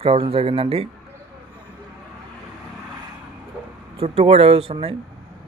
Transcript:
రావడం జరిగిందండి. చుట్టూ కూడా హౌస్ ఉన్నాయి.